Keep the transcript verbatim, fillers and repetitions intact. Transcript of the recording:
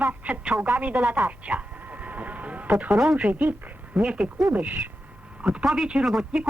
Was przed czołgami do natarcia. Podchorąży Wik Mietek Ubysz. Odpowiedź robotników.